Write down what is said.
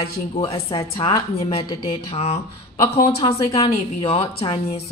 ရင်ကိုအဆက်ချမြင်မဲ့တတဲ့ထောင်ပခုံး6စိတ်ကနေပြီးတော့ဂျိုင်မြင့်။